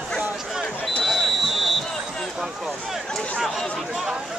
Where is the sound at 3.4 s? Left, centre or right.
Centre.